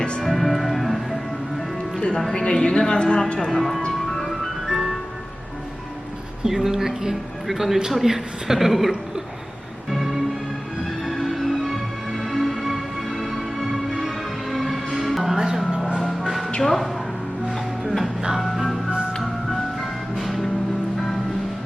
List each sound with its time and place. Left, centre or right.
0.2 s music: centre
2.0 s music: left
2.3 s a woman's voice: left
3.5 s a woman's voice: centre
4.0 s music: centre
4.6 s music: centre
6.4 s a woman's voice: centre
9.9 s music: centre
16.6 s speech: centre
17.5 s music: centre